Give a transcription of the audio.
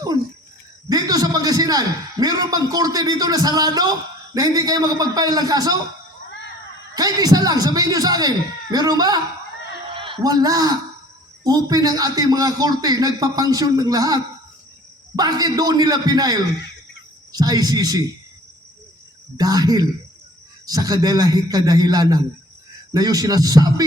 Dito sa Pangasinan, meron bang korte dito na sarado na hindi kayo makapag-file ng kaso? Kahit isa lang, sabihin niyo sa akin, meron ba? Wala. Open ang ating mga korte, nagpapangsyon ng lahat. Bakit doon nila pinail sa ICC? Dahil sa kadahilanan na yung sinasabi